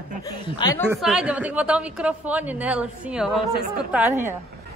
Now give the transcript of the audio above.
Aí não sai, eu vou ter que botar um microfone nela assim, ó, pra vocês escutarem ela.